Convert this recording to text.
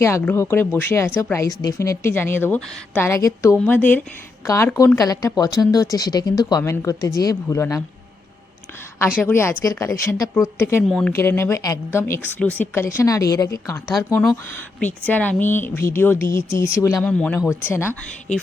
আগ্রহ করে বসে আছো, প্রাইস ডেফিনেটলি জানিয়ে দেবো। তার আগে তোমাদের কার কোন কালারটা পছন্দ হচ্ছে সেটা কিন্তু কমেন্ট করতে যেয়ে ভুলো না। আশা করি আজকের কালেকশানটা প্রত্যেকের মন কেড়ে নেবে, একদম এক্সক্লুসিভ কালেকশান। আর এর আগে কাঁথার কোনো পিকচার আমি ভিডিও দিয়েছি বলে আমার মনে হচ্ছে না। এই।